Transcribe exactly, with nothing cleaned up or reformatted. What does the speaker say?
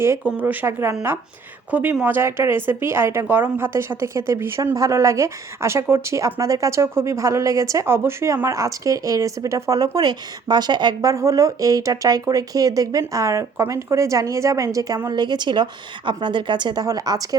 কুমড়ো শাক রান্না। খুবই মজার একটা রেসিপি, আর এটা গরম ভাতের সাথে খেতে ভীষণ ভালো লাগে। আশা করছি আপনাদের কাছেও খুবই ভালো লেগেছে। অবশ্যই আমার আজকের এই রেসিপিটা ফলো করে বাসায় একবার হলেও এইটা ট্রাই করে খেয়ে দেখবেন আর কমেন্ট করে জানিয়ে যাবেন যে কেমন লেগেছিল আপনাদের কাছে। তাহলে আজকের।